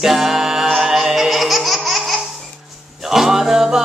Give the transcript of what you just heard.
Sky. On a